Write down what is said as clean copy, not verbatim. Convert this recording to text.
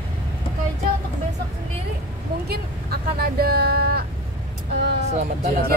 Kak Ica, untuk besok sendiri mungkin akan ada Selamatan.